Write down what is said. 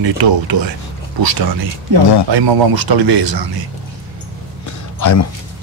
Ni to je puštani. Da. A imam vamo šta li vezani. Ajmo.